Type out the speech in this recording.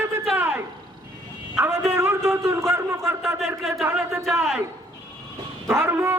চাই, আমাদের ঊর্ধ্বতন কর্মকর্তাদেরকে জানাতে চাই, ধর্ম।